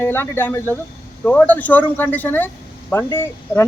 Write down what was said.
ఎలాంటి డ్యామేజ్ లేదు. Total showroom కండిషనే బండి.